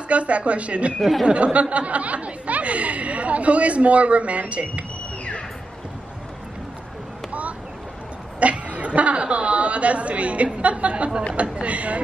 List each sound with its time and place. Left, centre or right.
0.1 s speech: right
8.4 s a woman's voice: right